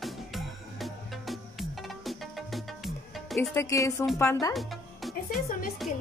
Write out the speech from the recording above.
¿Este qué es, un panda? Ese es un esqueleto.